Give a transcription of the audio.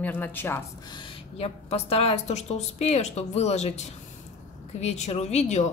Примерно час. Я постараюсь то, что успею, чтобы выложить к вечеру видео.